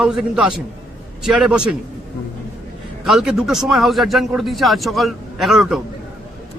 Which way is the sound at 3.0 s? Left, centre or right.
Centre.